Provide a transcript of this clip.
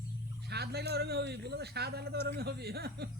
স্বাদ লাগলে ওরমই হবি, বলে তো স্বাদ আলাদা ওরমই হবি।